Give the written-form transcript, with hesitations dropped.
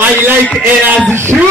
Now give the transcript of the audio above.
I like Ella's shoe.